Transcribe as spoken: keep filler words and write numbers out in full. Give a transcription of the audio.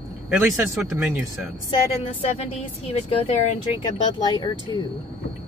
At least that's what the menu said. Said in the seventies he would go there and drink a Bud Light or two.